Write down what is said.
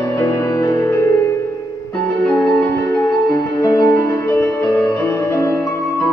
(no speech)